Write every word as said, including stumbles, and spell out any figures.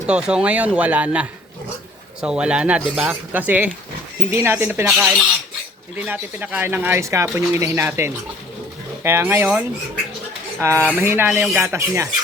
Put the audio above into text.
To, so ngayon wala na. So wala na, 'di ba? Kasi hindi natin na pinakain ng hindi natin pinakain ng ayos kahapon yung inahin natin. Kaya ngayon, ah, mahina na yung gatas niya.